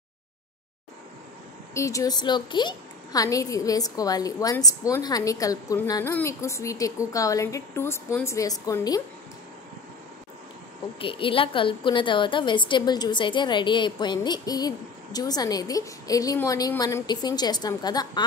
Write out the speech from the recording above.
ఈ జ్యూస్లోకి హనీ వేసుకోవాలి. 1 spoon honey కలుపుకుంటున్నాను. మీకు స్వీట్ ఎక్కువ కావాలంటే 2 స్పూన్స్ వేసుకోండి. ఓకే, ఇలా కలుపుకున్న తర్వాత వెజిటేబుల్ జ్యూస్ అయితే రెడీ అయిపోయింది. ఈ జ్యూస్ అనేది ఎర్లీ మార్నింగ్ మనం టిఫిన్ చేస్తాం కదా, ఆ